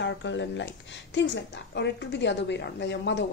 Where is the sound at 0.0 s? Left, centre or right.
Left.